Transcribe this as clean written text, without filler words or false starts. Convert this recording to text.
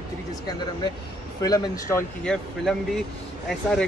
जिसके अंदर हमने फिल्म इंस्टॉल की है। फिल्म भी ऐसा।